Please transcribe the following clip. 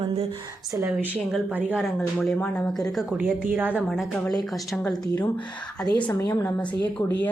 சில விஷயங்கள் பரிகாரங்கள் மூலயமா நமக்கு இருக்கக்கூடிய தீராத மனக்கவலை கஷ்டங்கள் தீரும். அதே சமயம் நம்ம செய்யக்கூடிய.